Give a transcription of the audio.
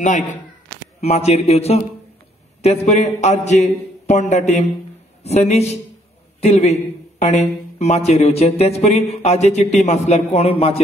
नायक माचयेर येवचो. तेच परी RJ Ponda team Sanish Tilve आनी माचयेर येवचे. तेच परी आरजेची टीम आसल्यार कोणूय माचयेर.